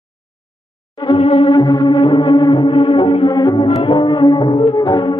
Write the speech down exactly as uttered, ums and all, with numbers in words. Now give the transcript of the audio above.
(no speech)